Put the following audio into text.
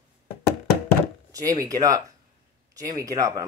Jamie, get up. Jamie, get up.